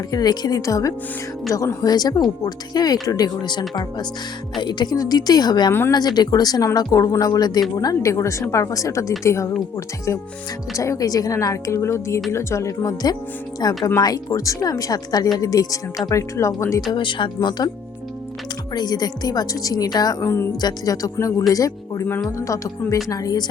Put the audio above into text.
নারকেল রেখে দিতে হবে, যখন হয়ে যাবে উপর থেকে একটু ডেকোরেশন পারপাস, এটা কিন্তু দিতেই হবে, এমন না যে ডেকোরেশন আমরা করব না বলে দেবো না, ডেকোরেশন পারপাসে ওটা দিতেই হবে উপর থেকেও। তো যাই হোক, এই যে এখানে নারকেলগুলো দিয়ে দিল জলের মধ্যে, তারপর মাই করছিল, আমি সাথে দাঁড়িয়ে দাঁড়িয়ে দেখছিলাম। তারপর একটু লবণ দিতে হবে স্বাদ মতন। তারপরে এই যে দেখতেই পাচ্ছ চিনিটা যাতে যতক্ষণে গুলে যায় পরিমাণ মতন ততক্ষণ বেশ নাড়িয়ে।